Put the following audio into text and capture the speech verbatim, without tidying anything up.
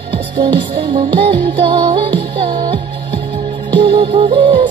Justo en este momento, yo no podría.